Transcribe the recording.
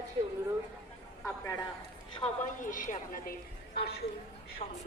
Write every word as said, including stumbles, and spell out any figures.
কাছে অনুরোধ, আপনারা সবাই এসে আপনাদের আসন সংগ্রহ।